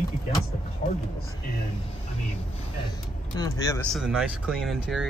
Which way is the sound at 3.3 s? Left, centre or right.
Centre.